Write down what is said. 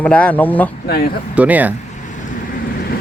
รมดานมเนาะ ไหนครับ ตัวเนี้ย